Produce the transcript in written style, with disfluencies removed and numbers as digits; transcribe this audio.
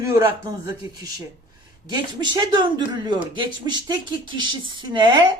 Aklınızdaki kişi. Geçmişe döndürülüyor. Geçmişteki kişisine.